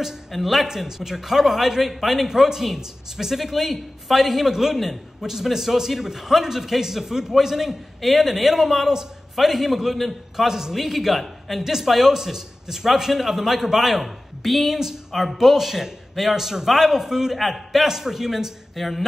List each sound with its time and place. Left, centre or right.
0.3 s speech: centre
0.7 s speech: centre